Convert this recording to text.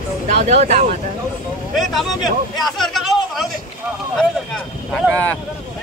जाऊ दे हो, थांब आता. काका.